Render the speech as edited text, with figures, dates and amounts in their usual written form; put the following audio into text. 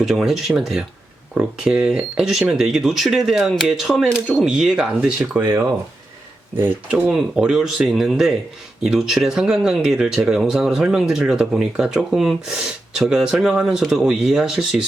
조정을 해주시면 돼요. 그렇게 해주시면 돼요. 이게 노출에 대한 게 처음에는 조금 이해가 안 되실 거예요. 네, 조금 어려울 수 있는데 이 노출의 상관관계를 제가 영상으로 설명드리려다 보니까 조금 제가 설명하면서도 이해하실 수 있을